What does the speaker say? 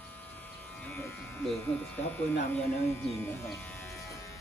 Được cái tóc cuối năm cho nó nhìn nữa rồi.